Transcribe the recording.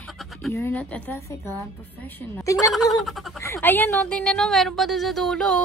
You're not ethical and professional. Tingnan mo. Ayan o, tingnan mo. Meron pa doon sa dulo.